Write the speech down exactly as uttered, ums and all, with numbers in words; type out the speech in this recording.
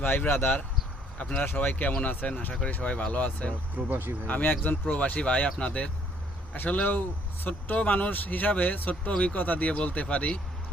ভাই ব্রাদার, আপনারা সবাই কেমন আছেন? আশা করি সবাই ভালো আছেন। প্রবাসী ভাই। আমি একজন প্রবাসী ভাই আপনাদের। আসলেও ছোট্ট মানুষ হিসাবে ছোট্ট অভিজ্ঞতা দিয়ে বলতে পারি।